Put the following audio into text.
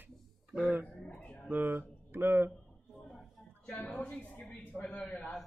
Blur, blur, blur. I'm watching Skibidi Toilet on your lap.